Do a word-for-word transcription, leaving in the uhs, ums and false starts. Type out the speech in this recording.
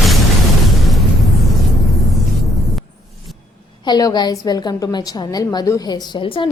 Hello guys, welcome to my channel Madhu Hair Styles and.